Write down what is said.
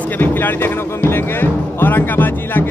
के भी खिलाड़ी देखने को मिलेंगे। औरंगाबाद जिला के।